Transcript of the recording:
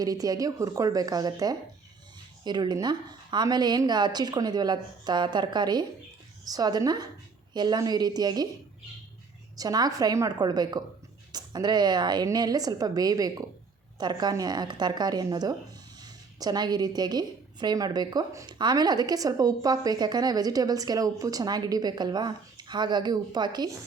ಈ ರೀತಿಯಾಗಿ ಹುರ್ಕೊಳ್ಬೇಕಾಗತ್ತೆ ಈರುಳ್ಳಿನ. ಆಮೇಲೆ ಏನು ಹಚ್ಚಿಟ್ಕೊಂಡಿದ್ವಲ್ಲ ತರಕಾರಿ, ಸೊ ಅದನ್ನು ಎಲ್ಲನೂ ಈ ರೀತಿಯಾಗಿ ಚೆನ್ನಾಗಿ ಫ್ರೈ ಮಾಡ್ಕೊಳ್ಬೇಕು. ಅಂದರೆ ಎಣ್ಣೆಯಲ್ಲೇ ಸ್ವಲ್ಪ ಬೇಯಬೇಕು ತರಕಾರಿ ಅನ್ನೋದು. ಚೆನ್ನಾಗಿ ಈ ರೀತಿಯಾಗಿ ಫ್ರೈ ಮಾಡಬೇಕು. ಆಮೇಲೆ ಅದಕ್ಕೆ ಸ್ವಲ್ಪ ಉಪ್ಪು ಹಾಕ್ಬೇಕು, ಯಾಕಂದರೆ ವೆಜಿಟೇಬಲ್ಸ್ಗೆಲ್ಲ ಉಪ್ಪು ಚೆನ್ನಾಗಿ ಹಿಡಿಬೇಕಲ್ವ, ಹಾಗಾಗಿ ಉಪ್ಪು ಹಾಕಿ.